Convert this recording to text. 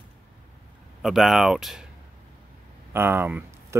About